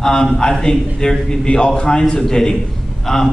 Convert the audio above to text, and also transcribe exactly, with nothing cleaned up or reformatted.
Um, I think there could be all kinds of dating. Um,